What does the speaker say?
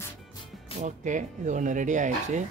Okay, இது ஒன்று ready ஆயிடுச்சு.